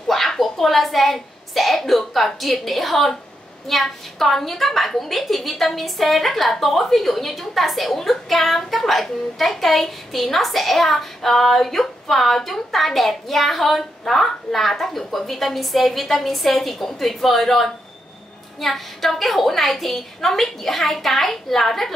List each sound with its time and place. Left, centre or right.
0.1 s a woman's voice: centre